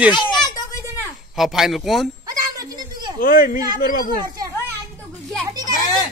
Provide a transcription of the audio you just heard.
हा, फायनल कोण? ओय, मी जिंकलो रे बाबू.